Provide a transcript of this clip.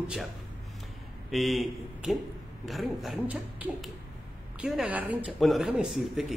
¿Quién? ¿Garrincha? ¿Quién era Garrincha? Bueno, déjame decirte que